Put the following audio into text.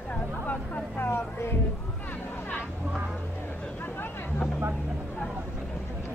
Otwarta.